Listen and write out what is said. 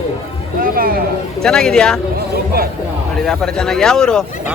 ಚೆನ್ನಾಗಿದ್ಯಾ? ನೋಡಿ, ವ್ಯಾಪಾರ ಚೆನ್ನಾಗಿ. ಯಾವ ಊರು?